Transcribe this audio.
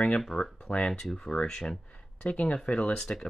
Bring a plan to fruition, taking a fatalistic.